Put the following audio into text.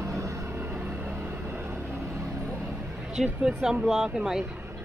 Just put sunblock in my